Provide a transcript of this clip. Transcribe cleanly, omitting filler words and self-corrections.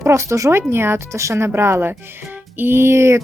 Просто жодні, а тут ще набрали. І.